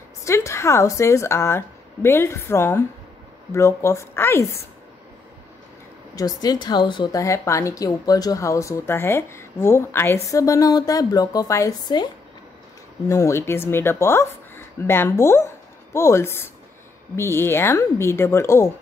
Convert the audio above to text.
Stilt houses are built from block of ice. जो स्टिल्ट house होता है, पानी के ऊपर जो हाउस होता है, वो आइस से बना होता है, block of ice से? No, it is made up of bamboo poles. BAMBOO.